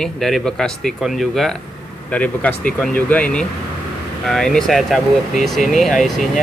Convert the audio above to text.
Dari bekas Ticon juga, dari bekas Ticon juga ini. Nah, ini saya cabut di sini IC-nya.